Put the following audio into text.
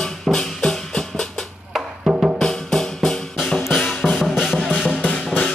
(no speech)